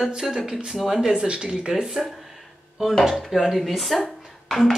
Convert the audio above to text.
Dazu, da gibt's noch einen, der ist ein Stück größer. Und ja, die Messer. Und